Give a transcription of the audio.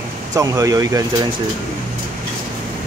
综合鱿鱼羹这边吃。